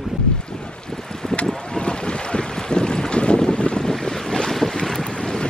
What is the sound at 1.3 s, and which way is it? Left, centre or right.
Boat, left.